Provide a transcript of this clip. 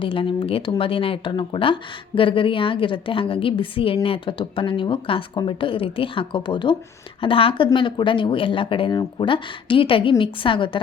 ನಿಮಗೆ ತುಂಬ ದಿನ ಇಟ್ಟರೂ ಕೂಡ ಗರ್ಗರಿಯಾಗಿರುತ್ತೆ. ಹಾಗಾಗಿ ಬಿಸಿ ಎಣ್ಣೆ ಅಥವಾ ತುಪ್ಪನ ನೀವು ಕಾಸ್ಕೊಂಡ್ಬಿಟ್ಟು ಈ ರೀತಿ ಹಾಕ್ಕೋಬೋದು. ಅದು ಹಾಕಿದ್ಮೇಲೆ ಕೂಡ ನೀವು ಎಲ್ಲ ಕಡೆಯೂ ಕೂಡ ನೀಟಾಗಿ ಮಿಕ್ಸ್ ಆಗೋ ಥರ.